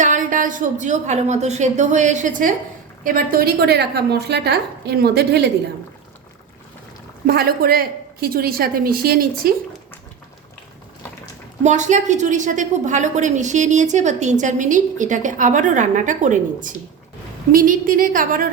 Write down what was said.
চাল ডাল সবজিও ভালো মতো সেদ্ধ হয়ে এসেছে। এবার তৈরি করে রাখা মশলাটা এর মধ্যে ঢেলে দিলাম। ভালো করে খিচুড়ির সাথে মিশিয়ে নিচ্ছি। মশলা খিচুড়ির সাথে খুব ভালো করে মিশিয়ে নিয়েছি। এবার 3-4 মিনিট এটাকে আবারও রান্নাটা করে নিচ্ছি। মিনিট তিনেক আবারও।